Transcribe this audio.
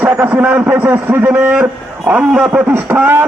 শেখ হাসিনার ফ্যাসিস্ট রিজিমের অঙ্গ প্রতিষ্ঠান।